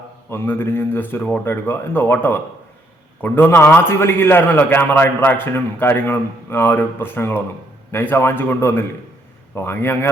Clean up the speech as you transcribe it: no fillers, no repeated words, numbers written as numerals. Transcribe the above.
ഒന്ന് തിരിഞ്ഞ് ജസ്റ്റ് ഒരു ഫോട്ടോ എടുക്കുക, എന്തോ വാട്ടവർ. കൊണ്ടുവന്ന ആസിഫ് അലിക്കില്ലായിരുന്നല്ലോ ക്യാമറ ഇൻട്രാക്ഷനും കാര്യങ്ങളും ആ ഒരു പ്രശ്നങ്ങളൊന്നും. നൈസാ വാങ്ങിച്ച് കൊണ്ടുവന്നില്ലേ? അപ്പോൾ വാങ്ങി അങ്ങ്.